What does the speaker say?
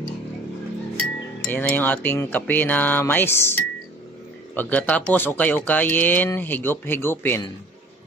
Ayan na yung ating kape na mais. Pagkatapos ukay-ukayin, higop-higupin.